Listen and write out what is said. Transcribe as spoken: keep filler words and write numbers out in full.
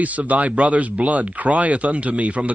Of thy brother's blood crieth unto me from the